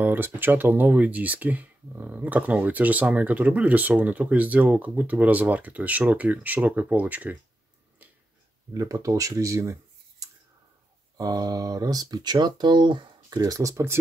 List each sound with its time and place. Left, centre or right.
0.0 s speech: right
8.7 s speech: right
13.4 s speech: right